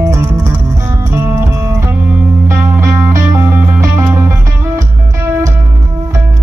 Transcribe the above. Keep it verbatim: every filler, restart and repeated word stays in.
(no speech)